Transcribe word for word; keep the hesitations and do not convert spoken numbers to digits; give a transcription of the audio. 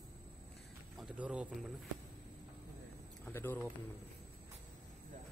அந்த டோரை ஓப்பன் பண்ணு, அந்த டோரை ஓப்பன் பண்ணு.